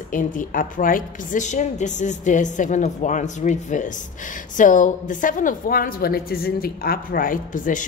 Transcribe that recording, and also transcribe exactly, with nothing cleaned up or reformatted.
in the upright position. This is the Seven of Wands reversed. So the Seven of Wands, when it is in the upright position,